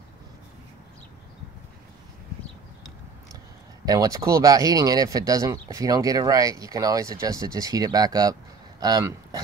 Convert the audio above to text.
And what's cool about heating it, if you don't get it right, you can always adjust it, just heat it back up.